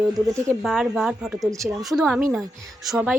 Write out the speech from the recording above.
দূরে থেকে বারবার ফটো তুলছিলাম, শুধু আমি নয়, সবাই।